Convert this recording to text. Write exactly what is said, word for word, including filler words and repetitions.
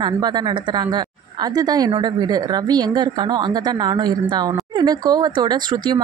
அன்பாக தான் நடத்துகிறாங்க. அதுதான் என்னோட வீடு. ரவி எங்கே இருக்கானோ அங்கே தான் நானும் இருந்தாகணும் அப்படின்னு கோவத்தோட ஸ்ருதியும்.